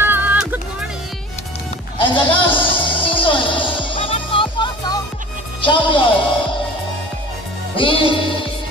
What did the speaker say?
Good morning! And the last season champion with